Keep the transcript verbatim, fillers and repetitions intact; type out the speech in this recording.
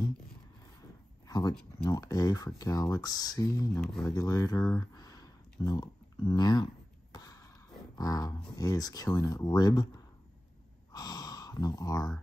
How about no A for galaxy, no regulator, no nap. Wow, A is killing it. Rib. Oh, no R.